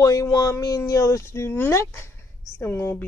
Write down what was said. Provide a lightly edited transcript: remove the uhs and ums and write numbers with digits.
What you want me and the others to do next, and we'll be.